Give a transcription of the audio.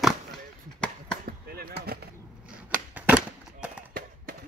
Pele now.